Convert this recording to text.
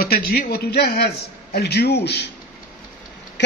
وتجهز الجيوش.